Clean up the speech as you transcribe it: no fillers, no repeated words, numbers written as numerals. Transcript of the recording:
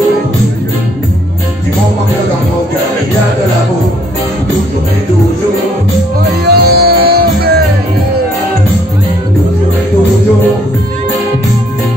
Du moment que dans mon cœur il y a de l'amour, toujours et toujours. Toujours et toujours.